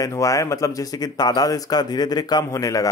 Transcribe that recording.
हुआ है, मतलब जैसे कि तादाद इसका धीरे धीरे कम होने लगा।